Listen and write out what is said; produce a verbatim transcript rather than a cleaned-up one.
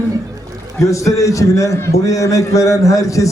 Gösteri ekibine, buraya emek veren herkese.